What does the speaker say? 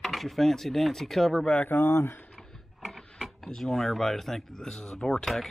Put your fancy dancy cover back on, because you want everybody to think that this is a Vortech.